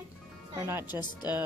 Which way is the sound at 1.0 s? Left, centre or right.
Centre.